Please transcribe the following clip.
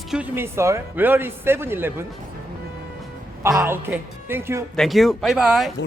Excuse me, sir. Where is 7-Eleven? 아, 오케이. Thank you. Thank you. Bye bye.